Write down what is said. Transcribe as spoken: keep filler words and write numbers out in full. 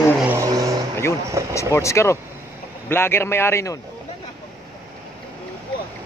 Ayun, sports car oh. Vlogger may-ari nun.